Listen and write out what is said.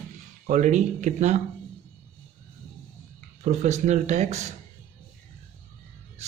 Already कितना, professional tax.